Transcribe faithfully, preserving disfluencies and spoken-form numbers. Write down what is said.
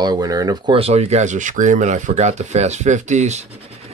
winner. And of course, all you guys are screaming, I forgot the Fast fifties.